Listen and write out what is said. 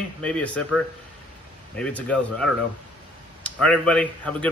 Maybe a sipper. Maybe it's a guzzler. I don't know. All right, everybody, have a good